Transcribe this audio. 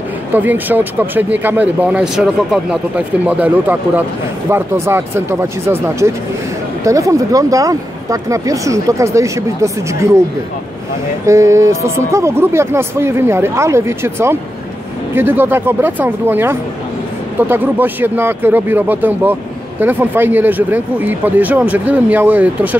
To większe oczko przedniej kamery, bo ona jest szerokokątna tutaj w tym modelu, to akurat warto zaakcentować i zaznaczyć. Telefon wygląda tak na pierwszy rzut oka, zdaje się być dosyć gruby. Stosunkowo gruby jak na swoje wymiary, ale wiecie co? Kiedy go tak obracam w dłoniach, to ta grubość jednak robi robotę, bo telefon fajnie leży w ręku i podejrzewam, że gdybym miał troszeczkę